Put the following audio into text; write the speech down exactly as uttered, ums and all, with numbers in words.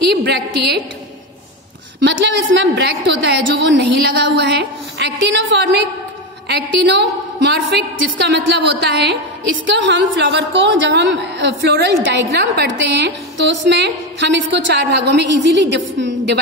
इब्रैक्टिएट मतलब इसमें ब्रैक्ट होता है जो वो नहीं लगा हुआ है। एक्टिनोफॉर्मिक, एक्टिनोमॉर्फिक जिसका मतलब होता है, इसको हम फ्लावर को जब हम फ्लोरल डायग्राम पढ़ते हैं तो उसमें हम इसको चार भागों में इजीली डिवाइड।